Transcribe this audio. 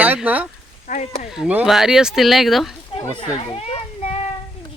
आहेत ना? मग? भारी असतील ना एकदम. मस्त एकदम.